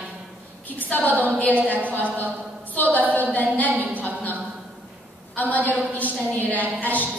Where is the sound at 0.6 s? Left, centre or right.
Left.